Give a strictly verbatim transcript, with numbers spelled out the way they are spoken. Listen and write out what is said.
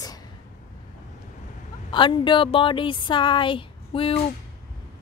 Underbody side will.